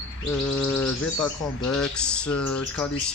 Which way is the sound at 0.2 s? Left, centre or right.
Centre.